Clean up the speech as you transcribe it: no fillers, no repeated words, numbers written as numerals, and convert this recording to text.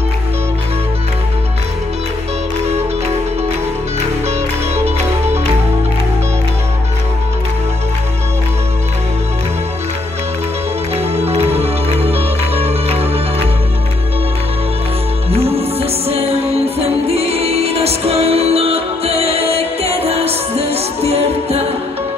Luces encendidas cuando te quedas despierta.